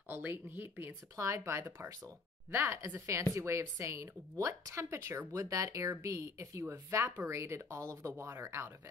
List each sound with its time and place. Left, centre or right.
0.1 s speech: right
1.1 s a woman's voice: right
5.3 s a woman's voice: right